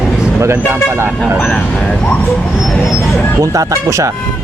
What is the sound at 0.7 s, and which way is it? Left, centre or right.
Speech, right.